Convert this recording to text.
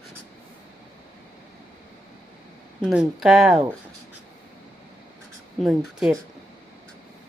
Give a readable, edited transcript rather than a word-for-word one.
19 17